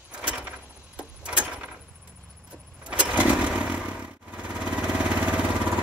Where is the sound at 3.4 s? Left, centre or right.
Centre.